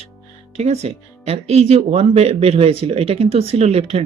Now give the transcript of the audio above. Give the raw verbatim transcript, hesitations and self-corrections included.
ঠিক আছে? আর এই যে ওয়ান বের হয়েছিল, এটা কিন্তু ছিল লেফট হ্যান্ড।